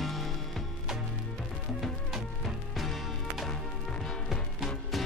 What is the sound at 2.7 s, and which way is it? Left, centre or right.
Music, centre.